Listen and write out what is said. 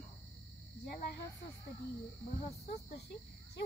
Just like her sister did. But her sister, she